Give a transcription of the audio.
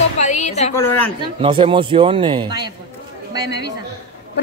Copadita. Ese colorante. No se emocione. Vaya pues. Vaya, me avisa.